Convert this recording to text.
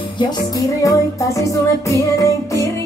Jos kirjoittaisin sulle pienen kirjeen.